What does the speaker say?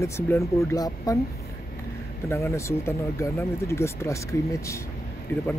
Menit 98 tendangannya Sultan Al-Ghanam itu juga setelah scrimmage di depan.